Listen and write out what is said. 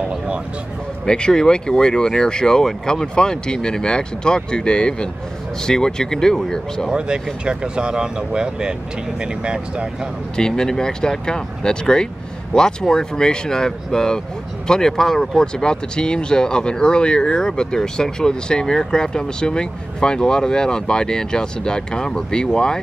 All at once. Make sure you make your way to an air show and come and find Team Minimax and talk to Dave and see what you can do here. So, or they can check us out on the web at teamminimax.com. Teamminimax.com. That's great. Lots more information. I have plenty of pilot reports about the teams of an earlier era, but they're essentially the same aircraft, I'm assuming. Find a lot of that on bydanjohnson.com or BY.